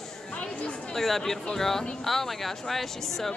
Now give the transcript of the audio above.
Look at that beautiful girl. Oh my gosh, why is she so